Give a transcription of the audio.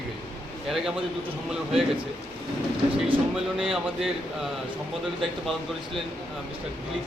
এর আগে আমাদের দুটো সম্মেলন হয়ে গেছে। সেই সম্মেলনে আমাদের সম্পাদকের দায়িত্ব পালন করেছিলেন মিস্টার দিলীপ।